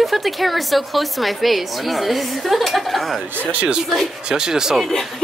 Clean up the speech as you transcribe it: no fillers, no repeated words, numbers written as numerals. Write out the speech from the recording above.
You put the camera so close to my face, Jesus. Why not? God, see how she just so.